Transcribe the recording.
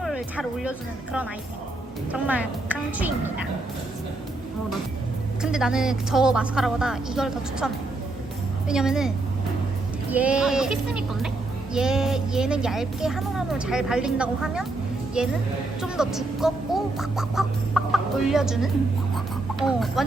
잘 올려주는 그런 아이템. 정말 강추입니다. 근데 나는 저 마스카라보다 이걸 더 추천해. 왜냐면은 얘 아, 이거 키스미 건데? 얘는 얇게 한 올 한 올 잘 발린다고 하면 얘는 좀 더 두껍고 확확확 빡빡 올려주는.